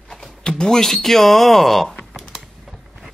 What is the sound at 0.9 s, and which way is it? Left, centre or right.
Speech, centre.